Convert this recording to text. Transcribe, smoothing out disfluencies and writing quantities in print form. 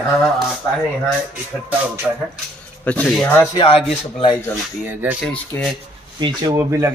यहाँ आता है, यहाँ इकट्ठा होता है। अच्छा जी। यहाँ से आगे सप्लाई चलती है। जैसे इसके पीछे वो भी लग।